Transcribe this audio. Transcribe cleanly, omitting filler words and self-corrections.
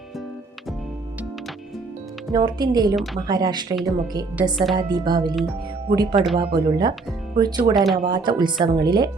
north ഇന്ത്യയിലും മഹാരാഷ്ട്രയിലുമൊക്കെ ദസറ, ദീപാവലി, ഗുഡിപഡ്വ പോലുള്ള ഒഴിച്ചുകൂടാനാവാത്ത ഉത്സവങ്ങളിലെ